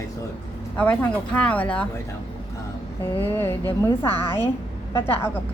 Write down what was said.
สด เอาไว้ทำกับข้าวอะเหรอ ไว้ทำกับข้าว เออ เดี๋ยวมื้อสายก็จะเอากับ